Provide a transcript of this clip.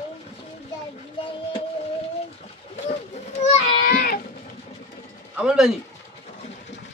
عمل بنی.